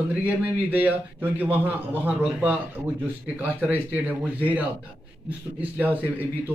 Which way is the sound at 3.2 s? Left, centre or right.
Centre.